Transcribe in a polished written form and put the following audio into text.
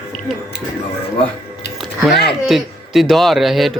বাবা। মানে তুই তুই ধর হেট।